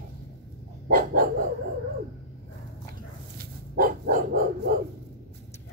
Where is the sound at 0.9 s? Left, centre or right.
Right.